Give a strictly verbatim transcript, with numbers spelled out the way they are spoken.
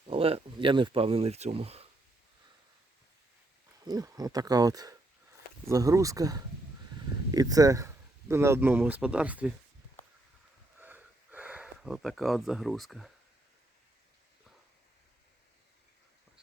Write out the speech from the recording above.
Але я не впевнений в цьому. Ну, отака от загрузка. І це не на одному господарстві. Отака от загрузка.